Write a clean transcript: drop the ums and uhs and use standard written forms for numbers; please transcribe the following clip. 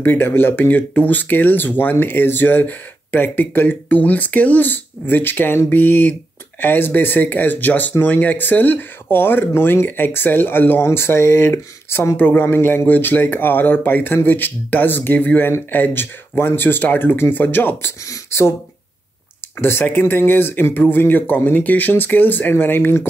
Be developing your two skills. One is your practical tool skills, which can be as basic as just knowing Excel or knowing Excel alongside some programming language like R or Python, which does give you an edge once you start looking for jobs. So the second thing is improving your communication skills. And when I mean